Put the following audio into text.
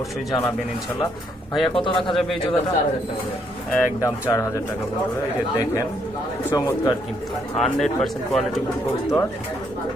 অবশ্যই জানাবেন ইনশাল্লাহ। ভাইয়া, কত রাখা যাবে এই জোড়াটা? 4000 টাকা ভাইয়া। একদম 4000 টাকা বন্ধুরা। এই যে দেখেন, চমৎকার কিন্তু, 100% কোয়ালিটি ফুল কবুতর।